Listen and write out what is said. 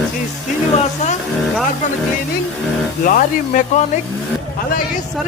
Shri Srinivasa carbon cleaning, lorry mechanic, అలాగే.